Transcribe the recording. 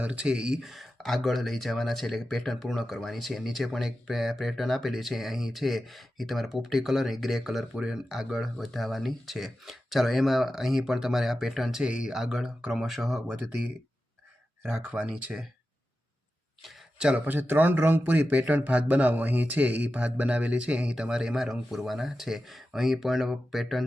છે એ આગળ લઈ જવાના છે, એટલે કે પેટર્ન પૂર્ણ કરવાની છે. નીચે પણ એક પેટર્ન આપેલી છે. અહીં છે એ તમારે પોપટી કલર અને ગ્રે કલર પૂરી આગળ વધારવાની છે. ચાલો, એમાં અહીં પણ તમારે આ પેટર્ન છે એ આગળ ક્રમશઃ વધતી રાખવાની છે. ચાલો, પછી ત્રણ રંગ પૂરી પેટર્ન ભાત બનાવો. અહીં છે એ ભાત બનાવેલી છે, અહીં તમારે એમાં રંગ પૂરવાના છે. અહીં પણ પેટર્ન.